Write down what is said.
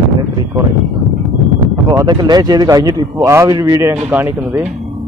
3 കോറായി. അപ്പോൾ അതൊക്കെ ലേ ചെയ്ത് കഴിഞ്ഞിട്ട് ഇപ്പോൾ ആ ഒരു വീഡിയോ ഞങ്ങൾക്ക് കാണിക്കുന്നത്.